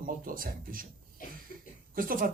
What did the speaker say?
Molto semplice. Questo fatto.